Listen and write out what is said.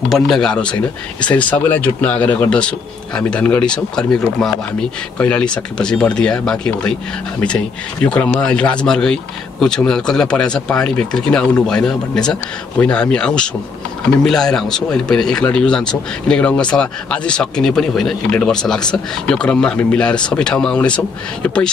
बन्न गाह्रो छैन। यसरी सबैलाई जुट्न आग्रह गर्दछु। हामी धनगढी छौँ, कर्मिक रूपमा अब हामी कैलाली सकेपछि बर्दिया बाँकी हुँदै हामी चाहिँ यो क्रममा अहिले राजमार्गैको छेउमा कतिलाई परेको छ पहाडी व्यक्तिहरू किन आउनु भएन भन्ने छ। होइन, हामी आउँछौँ, हामी मिलाएर आउँछौँ। अहिले पहिला एक लडी यो जान्छौँ, किनकि रङ्गशाला आजै सकिने पनि होइन, 1-1.5 वर्ष लाग्छ। यो क्रममा हामी मिलाएर सबै ठाउँमा आउनेछौँ। यो पैसा।